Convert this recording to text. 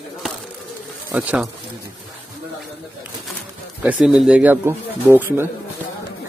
अच्छा, कैसी मिल जाएगी आपको बॉक्स में।